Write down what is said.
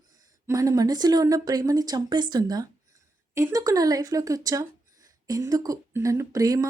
మన మనసులో ఉన్న ప్రేమని చంపేస్తుందా? ఎందుకు నా లైఫ్లోకి వచ్చా? ఎందుకు నన్ను ప్రేమ?